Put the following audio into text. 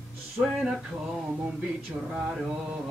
Suena como un bicho raro.